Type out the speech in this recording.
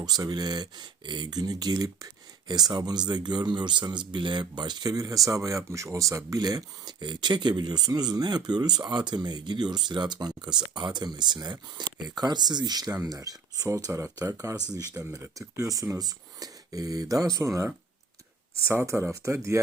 Yoksa bile günü gelip hesabınızda görmüyorsanız bile, başka bir hesaba yatmış olsa bile çekebiliyorsunuz. Ne yapıyoruz? ATM'ye gidiyoruz. Ziraat Bankası ATM'sine. Kartsız işlemler. Sol tarafta kartsız işlemlere tıklıyorsunuz. Daha sonra sağ tarafta diğer